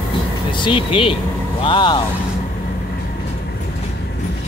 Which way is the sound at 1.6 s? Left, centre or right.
Left.